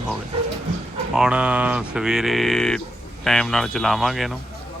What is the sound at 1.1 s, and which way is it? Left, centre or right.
Speech, centre.